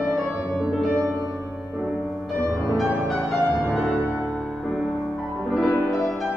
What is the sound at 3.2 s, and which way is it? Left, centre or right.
Music, centre.